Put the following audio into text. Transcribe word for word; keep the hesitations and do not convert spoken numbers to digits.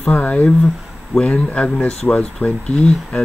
Five, when Agnes was twenty.